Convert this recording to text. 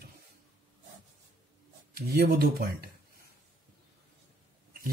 ये वो दो पॉइंट है।